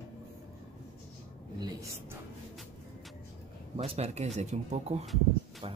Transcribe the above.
Listo. Voy a esperar que se seque un poco para